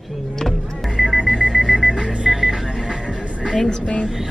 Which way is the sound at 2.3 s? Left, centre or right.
Centre.